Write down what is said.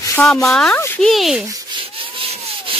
হ্যাঁ মা, কি?